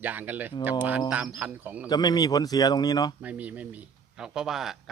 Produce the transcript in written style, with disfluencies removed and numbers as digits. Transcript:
อย่างกันเลยจะหวานตามพันธุ์ของ จะไม่มีผลเสียตรงนี้เนาะ ไม่มีไม่มีเพราะว่า